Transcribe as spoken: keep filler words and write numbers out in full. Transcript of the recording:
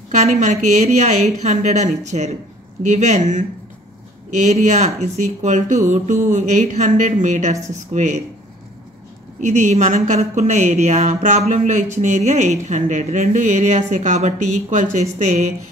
కానీ మనకి area eight hundred అని ఇచ్చారు. Given area is equal to two eight hundred meters square. ఇది మనం కనుక్కున్న ఏరియా, ప్రాబ్లంలో ఇచ్చిన area eight hundred. రెండు ఏరియాసే కాబట్టి ఈక్వల్ చేస్తే.